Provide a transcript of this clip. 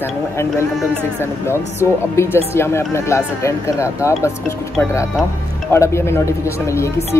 And welcome to Abhishek Sanu blog. So अभी just यहाँ मैं अपना क्लास अटेंड कर रहा था, बस कुछ कुछ पढ़ रहा था और अभी हमें नोटिफिकेशन मिली है कि।